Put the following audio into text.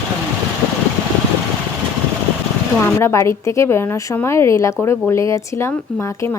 তো আমরা বাড়ির থেকে বেরোনোর সময় রেলা করে বলে গেছিলাম মাকে।